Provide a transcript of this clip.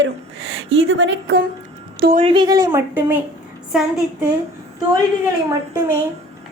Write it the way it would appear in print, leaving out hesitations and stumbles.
இதுவரைக்கும் தோல்விகளை மட்டுமே சந்தித்து தோல்விகளை மட்டுமே.